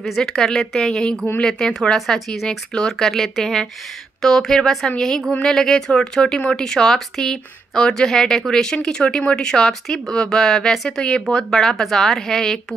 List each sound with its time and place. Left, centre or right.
0.2 s speech: centre
9.5 s speech: centre